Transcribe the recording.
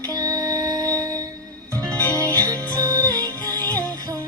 กัน เคยฮักเท่าไรก็ยังคง